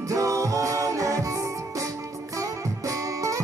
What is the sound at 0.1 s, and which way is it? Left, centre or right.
Music, right.